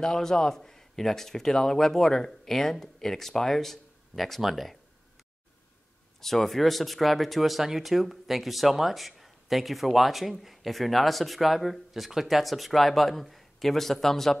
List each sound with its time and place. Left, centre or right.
0.0 s a man's voice: centre
6.2 s speech: centre